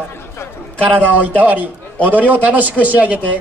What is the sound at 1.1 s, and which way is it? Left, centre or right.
A man's voice, right.